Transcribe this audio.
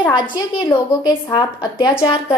राज्य के लोगों के साथ अत्याचार।